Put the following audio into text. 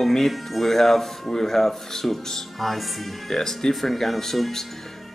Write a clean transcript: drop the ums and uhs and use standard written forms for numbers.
Meat, we'll have soups. I see. Yes, different kind of soups.